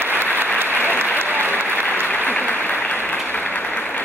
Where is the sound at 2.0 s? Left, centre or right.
Left.